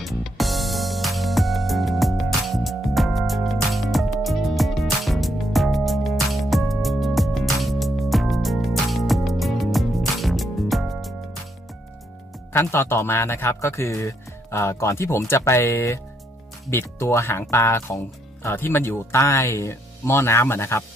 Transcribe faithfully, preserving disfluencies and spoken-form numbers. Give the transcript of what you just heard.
ขั้นตอนต่อมานะครับก็คือเออก่อนที่ผมจะไป บิดตัวหางปลาของเออที่มันอยู่ใต้หม้อน้ำนะครับ